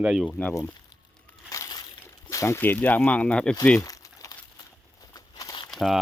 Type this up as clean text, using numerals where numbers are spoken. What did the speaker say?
ได้อยู่นะครับผม สังเกตยากมากนะครับ FC ถ้า